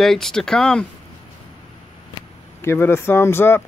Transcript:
Dates to come. Give it a thumbs up.